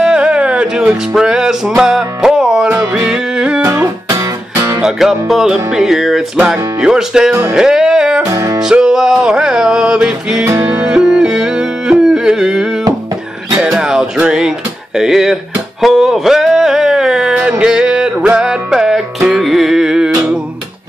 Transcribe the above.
To express my point of view. A couple of beer, it's like you're still here, so I'll have a few. And I'll drink it over and get right back to you.